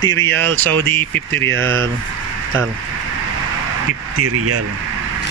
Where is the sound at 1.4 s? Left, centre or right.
Right.